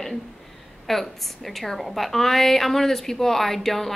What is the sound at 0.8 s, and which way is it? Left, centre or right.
A woman's voice, centre.